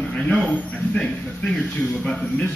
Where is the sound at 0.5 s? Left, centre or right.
Centre.